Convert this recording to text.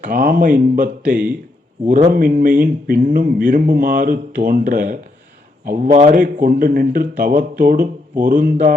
காம இன்பத்தை உரமின்மையின் பின்னும் விரும்புமாறு தோன்ற அவ்வாறே கொண்டு நின்று தவத்தோடு பொருந்தா.